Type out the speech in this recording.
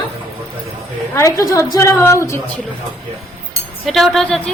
আর একটু ঝরঝরা হওয়া উচিত ছিল। সেটা ওটাও চাচি।